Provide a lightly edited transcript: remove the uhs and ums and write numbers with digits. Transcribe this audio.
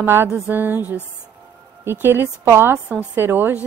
Amados anjos, e que eles possam ser hoje.